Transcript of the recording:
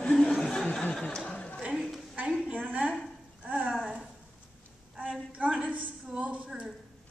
I'm Hannah. I've gone to school for